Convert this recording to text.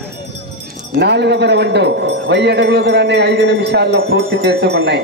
నాలుగవ రౌండ్ 1000 అడుగుల దూరాన్ని 5 నిమిషాల్లో పూర్తి చేసుకున్నాయి.